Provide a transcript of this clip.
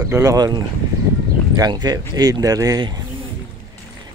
Dolon gangke indare.